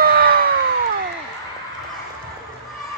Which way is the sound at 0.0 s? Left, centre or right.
Right.